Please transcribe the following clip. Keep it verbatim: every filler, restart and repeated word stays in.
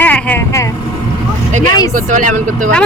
হ্যাঁ হ্যাঁ হ্যাঁ। এমন করতে বলে, এমন করতে বলে।